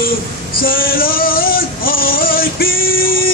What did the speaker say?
Sail on, I be.